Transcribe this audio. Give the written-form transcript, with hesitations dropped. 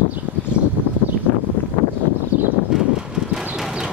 (no speech)